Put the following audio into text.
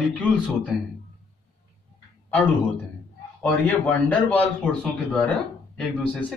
Molecules होते हैं, अणु होते हैं, और ये वंडरवाल फोर्सों के द्वारा एक दूसरे से।